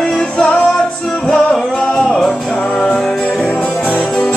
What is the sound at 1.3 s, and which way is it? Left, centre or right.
Music, centre.